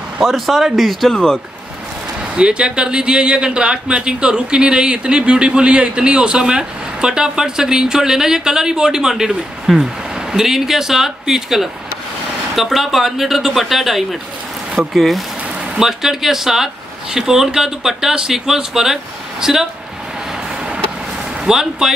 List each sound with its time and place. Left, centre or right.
0.2 s speech: centre
1.1 s speech: centre
2.3 s a man's voice: centre
21.5 s a man's voice: centre